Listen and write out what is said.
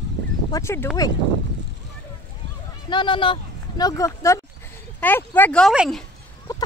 What you doing? No, no, no. No, go. Don't. Hey, we're going.